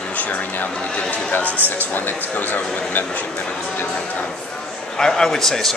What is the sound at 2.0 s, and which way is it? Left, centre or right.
Speech, left.